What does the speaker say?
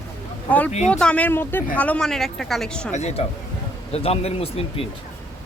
অল্প দামের মধ্যে ভালো মানের একটা কালেকশন। এই যে এটাও, এটা জামদানি মুসলিম প্রিন্ট।